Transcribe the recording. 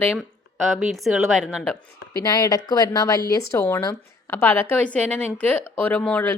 ഇത്രയും ബീഡ്സുകൾ വരുന്നുണ്ട്. പിന്നെ ആ ഇടയ്ക്ക് വരുന്ന വലിയ സ്റ്റോണ്, അപ്പോൾ അതൊക്കെ വെച്ച് തന്നെ നിങ്ങൾക്ക് ഓരോ മോഡൽ.